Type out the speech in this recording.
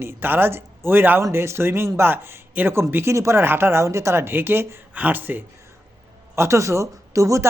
তারা ওই রাউন্ডে সুইমিং বা এরকম বিকিনি পরার হাঁটা রাউন্ডে তারা ঢেকে হাঁটছে, অথচ তবু।